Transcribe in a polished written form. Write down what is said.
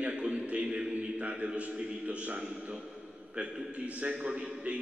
Con te nell'unità dello Spirito Santo, per tutti i secoli dei